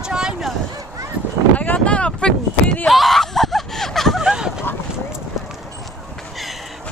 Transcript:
China. I got that on freaking video.